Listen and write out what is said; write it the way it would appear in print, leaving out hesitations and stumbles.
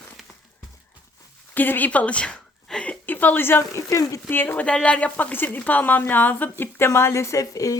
Gidip ip alacağım. İp alacağım. İpim bitti. Yeni modeller yapmak için ip almam lazım. İp de maalesef.